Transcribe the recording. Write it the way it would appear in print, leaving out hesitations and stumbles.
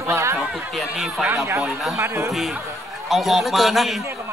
ว่าแถวปึกเตียนนี่ไฟดับบ่อยนะคุณพี่เอาออกมานี่